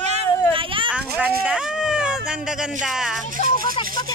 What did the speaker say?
Ang ganda, ganda, ganda.